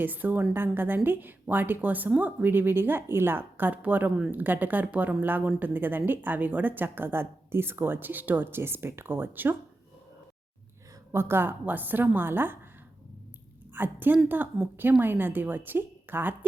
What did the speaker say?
చేస్తూ ఉంటాం కదండి. వాటి కోసము విడివిడిగా ఇలా కర్పూరం, గడ్డ కర్పూరం లాగా ఉంటుంది కదండి, అవి కూడా చక్కగా తీసుకువచ్చి స్టోర్ చేసి పెట్టుకోవచ్చు. ఒక వస్త్రమాల అత్యంత ముఖ్యమైనది వచ్చి కార్తీక.